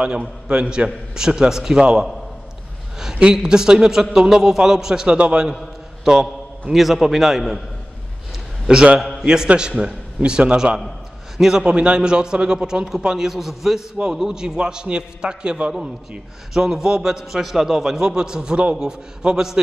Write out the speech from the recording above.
Będzie przyklaskiwała. I gdy stoimy przed tą nową falą prześladowań, to nie zapominajmy, że jesteśmy misjonarzami. Nie zapominajmy, że od samego początku Pan Jezus wysłał ludzi właśnie w takie warunki, że On wobec prześladowań, wobec wrogów, wobec tych